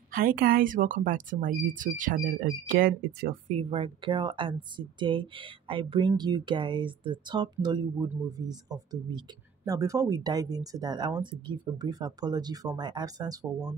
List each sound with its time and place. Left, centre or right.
0.1 s speech: right; by 13.7 s centre